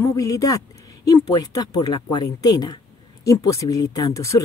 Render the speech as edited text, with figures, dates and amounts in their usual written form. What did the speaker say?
Movilidad impuestas por la cuarentena, imposibilitando su